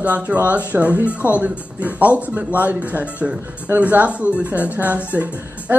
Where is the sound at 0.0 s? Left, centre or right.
Right.